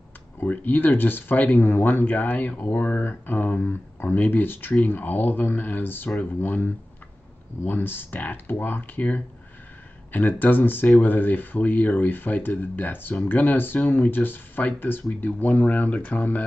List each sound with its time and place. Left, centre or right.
0.4 s speech: left